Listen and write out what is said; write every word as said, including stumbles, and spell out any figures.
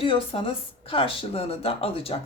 Veriyorsanız karşılığını da alacaksınız.